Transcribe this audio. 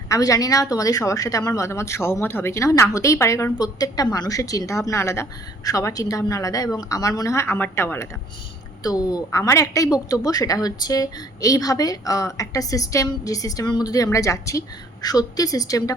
আমি জানি না তোমাদের সবার সাথে আমার মতামত সহমত হবে কিনা, না হতেই পারে, কারণ প্রত্যেকটা মানুষের চিন্তাভাবনা আলাদা, সবার চিন্তাভাবনা আলাদা এবং আমার মনে হয় আমারটাও আলাদা। তো আমার একটাই বক্তব্য, সেটা হচ্ছে এইভাবে একটা সিস্টেম, যে সিস্টেমের মধ্যে দিয়ে আমরা যাচ্ছি, সত্যি সিস্টেমটা।